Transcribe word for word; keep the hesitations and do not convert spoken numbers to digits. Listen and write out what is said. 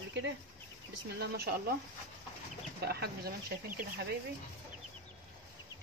كده. بسم الله ما شاء الله، بقى حجمه زي ما أنتم شايفين كده حبايبي.